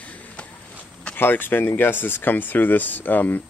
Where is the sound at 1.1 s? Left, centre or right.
Left.